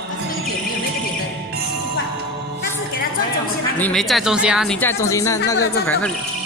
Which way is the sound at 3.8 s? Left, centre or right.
Centre.